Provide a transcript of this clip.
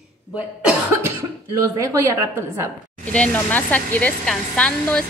Bueno, los dejo y al rato les hablo. Miren, nomás aquí descansando.